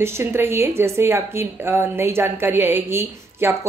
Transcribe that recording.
निश्चिंत रहिए, जैसे ही आपकी नई जानकारी आएगी कि आपको।